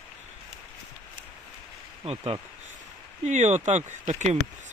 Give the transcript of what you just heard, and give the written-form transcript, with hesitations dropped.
Отак. І отак таким.